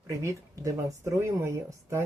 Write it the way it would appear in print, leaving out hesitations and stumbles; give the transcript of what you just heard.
Привіт! Демонструю мої останні.